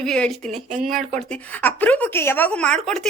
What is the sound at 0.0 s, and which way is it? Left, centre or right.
Speech, centre.